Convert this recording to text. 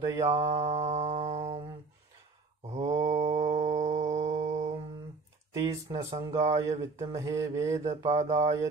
ஓம் தீஷ்ண சங்காய வித்மஹே வேத பாதாய.